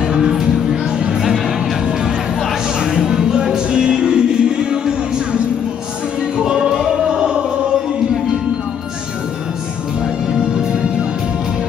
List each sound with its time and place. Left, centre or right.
0.0 s music: centre
2.8 s music: centre